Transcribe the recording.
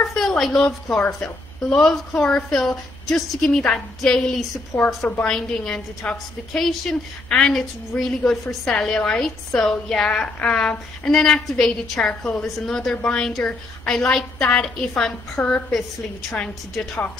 I love chlorophyll. Love chlorophyll just to give me that daily support for binding and detoxification, and it's really good for cellulite. So yeah, and then activated charcoal is another binder. I like that if I'm purposely trying to detox.